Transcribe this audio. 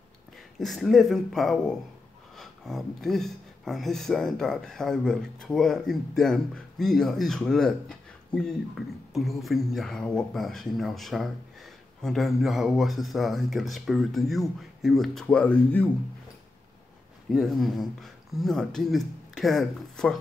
It's living power. This, and he's saying that I will dwell in them. We are Israelites. We believe in Yahweh Bashim Yahushai. And then Yahweh says, he got the spirit in you, he will dwell in you. Yeah, man. Nothing is can fuck.